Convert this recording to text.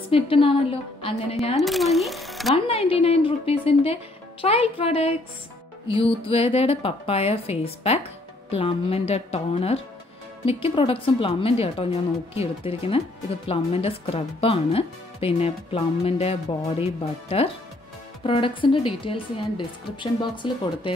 സ്മിറ്റൺ ആണല്ലോ. അങ്ങനെ ഞാനും വാങ്ങി 199 റുപ്പീസിന്റെ trial products. Youth വേദയുടെ പപ്പായ ഫേസ് പാക്ക്, പ്ലമ്മിന്റെ ടോണർ. മിക്ക പ്രോഡക്ട്സും പ്ലമ്മിന്റെ കേട്ടോ ഞാൻ നോക്കിയെടുത്തിരിക്കുന്നത്. ഇത് പ്ലമ്മിന്റെ സ്ക്രബാണ്. പിന്നെ പ്ലമ്മിന്റെ ബോഡി ബട്ടർ. പ്രോഡക്ട്സിന്റെ ഡീറ്റെയിൽസ് ഞാൻ ഡിസ്ക്രിപ്ഷൻ ബോക്സിൽ കൊടുത്തേ.